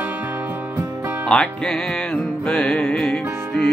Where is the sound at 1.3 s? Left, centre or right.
Centre.